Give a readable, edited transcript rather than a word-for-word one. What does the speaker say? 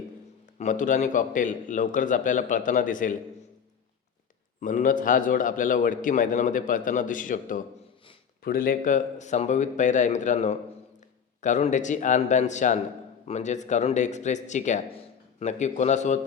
मथुर आणि कॉकटेल लवकरच आपल्याला पळताना दिसेल, म्हणूनच हा जोड आपल्याला वडकी मैदानामध्ये पळताना दिसू शकतो. पुढील एक संभवित पैरा आहे मित्रांनो, कारुंड्याची आन बॅन शान म्हणजेच कारुंडे एक्सप्रेस चिक्या नक्की कोणासोबत?